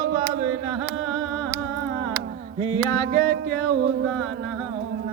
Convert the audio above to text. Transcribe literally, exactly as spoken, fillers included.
ভাবনা আগে কেউ জানাও।